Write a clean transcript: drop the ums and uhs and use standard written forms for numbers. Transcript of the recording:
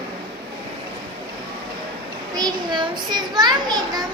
Bilmiyorum. Siz var mıydınız?